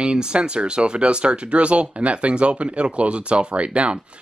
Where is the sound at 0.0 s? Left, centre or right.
Right.